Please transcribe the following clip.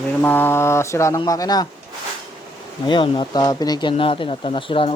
Hindi na masira ng makina. Ngayon, at binigyan natin at nasira na.